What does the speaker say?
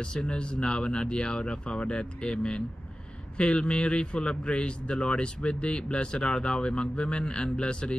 Sinners, now and at the hour of our death. Amen. Hail Mary, full of grace, the Lord is with thee. Blessed art thou among women, and blessed